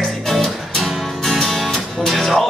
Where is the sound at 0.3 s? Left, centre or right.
Centre.